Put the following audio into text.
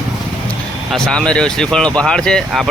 આ સામે રહ્યો શ્રીફળનો પહાડ છે. આપણે.